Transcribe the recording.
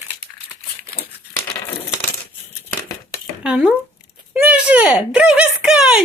А ну, невже, друга Скай!